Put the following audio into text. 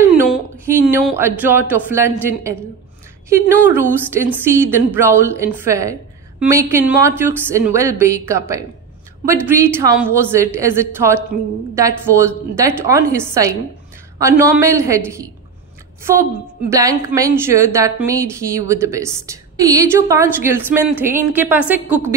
No, he no a draught of London ale. He no roast in seed and browl in fair, making Mortux in well bake a pie. But great harm was it, as it thought me, that on his sign a normal head he, for blank manger that made he with the best. ये जो पांच गिल्ड्समैन थे, इनके पास एक cook भी।